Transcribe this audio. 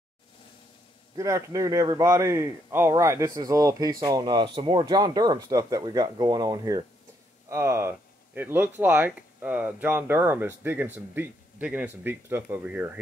Good afternoon, everybody. All right, this is a little piece on some more John Durham stuff that we got going on here. It looks like John Durham is digging in some deep stuff over here.